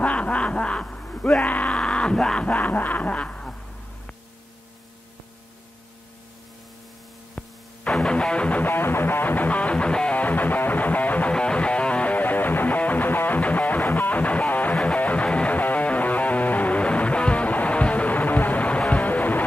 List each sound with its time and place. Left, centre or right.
0.0 s snicker: left
1.4 s music: left
1.8 s a sound: centre
2.4 s a sound: left
7.9 s music: centre
8.6 s music: left